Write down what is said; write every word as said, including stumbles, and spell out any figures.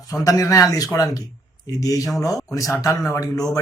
సొంత నిర్ణయాలు తీసుకోవడానికి. ఈ దేశంలో కొన్ని చట్టాలు ఉన్నాయి, వాటికి లోబడి.